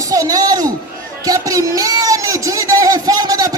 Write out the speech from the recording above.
Bolsonaro que a primeira medida é a reforma da